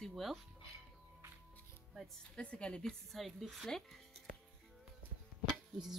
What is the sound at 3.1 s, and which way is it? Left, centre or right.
Speech, centre.